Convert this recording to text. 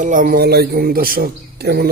আসসালামু আলাইকুম দর্শক, কেমন?